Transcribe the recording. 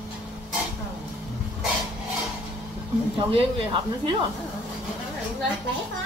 Sầu riêng thì hộp nó xíu à.